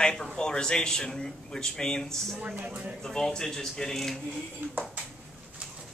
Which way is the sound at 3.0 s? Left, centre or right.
Centre.